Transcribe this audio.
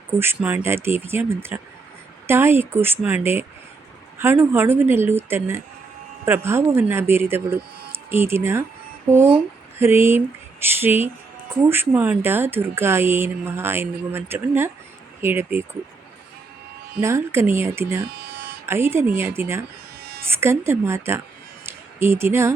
ಕೂಷ್ಮಾಂಡ ದೇವಿಯ ಮಂತ್ರ. ತಾಯಿ ಕೂಷ್ಮಾಂಡೆ ಅಣು ಅಣುವಿನಲ್ಲೂ ತನ್ನ ಪ್ರಭಾವವನ್ನು ಬೀರಿದವಳು. ಈ ದಿನ ಓಂ ಹ್ರೀಂ ಶ್ರೀ ಕೂಷ್ಮಾಂಡ ದುರ್ಗಾಯೇ ನಮಃ ಎನ್ನುವ ಮಂತ್ರವನ್ನು ಹೇಳಬೇಕು. ನಾಲ್ಕನೆಯ ದಿನ, ಐದನೆಯ ದಿನ ಸ್ಕಂದ ಮಾತಾ. ಈ ದಿನ.